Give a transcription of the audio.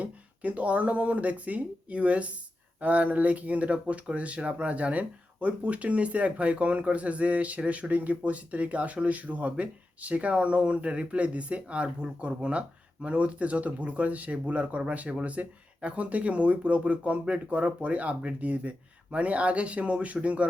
কিন্তু অনন্য মামুন দেখছি ইউএস লেখি কিন্তু এটা পোস্ট করেছে, সেটা আপনারা জানেন। ওই পোস্টের নিচে এক ভাই কমেন্ট করেছে যে সেরের শুটিং কি 25 তারিখে আসলে শুরু হবে? সেখানে অন্য মামুনটা রিপ্লাই দিছে, আর ভুল করব না, মানে অতীতে যত ভুল করেছে সেই ভুল আর করবে না। সে বলেছে এখন থেকে মুভি পুরোপুরি কমপ্লিট করার পরে আপডেট দিয়ে দেবে, মানে আগে সে মুভি শুটিং করার।